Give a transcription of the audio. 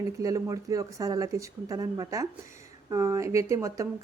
2 కిలోలు 3 కిలోలు ఒకసారి అలా తెచ్చుకుంటాను అనమాట. ఇవైతే మొత్తం.